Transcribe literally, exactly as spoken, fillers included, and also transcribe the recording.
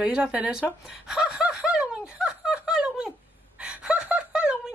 Veis hacer eso? ¡Ja, ja, Halloween! ¡Ja, ja, Halloween! ¡Ja, ja, Halloween!